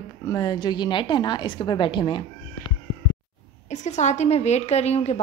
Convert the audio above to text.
जो ये नेट है ना, इसके ऊपर बैठे हुए हैं। इसके साथ ही मैं वेट कर रही हूँ कि।